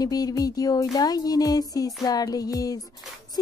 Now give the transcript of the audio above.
Bir videoyla yine sizlerleyiz.